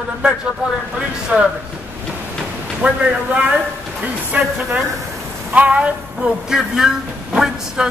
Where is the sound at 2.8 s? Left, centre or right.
Centre.